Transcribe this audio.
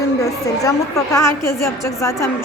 Göstereceğim. Mutlaka herkes yapacak zaten.